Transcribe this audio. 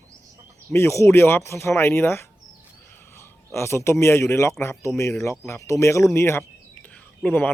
มีอยู่คู่เดียวครับข้างในนี้นะ ส่วนตัวเมียอยู่ในล็อกนะครับ ตัวเมียอยู่ในล็อกนะครับ ตัวเมียก็รุ่นนี้นะครับ รุ่นประมาณ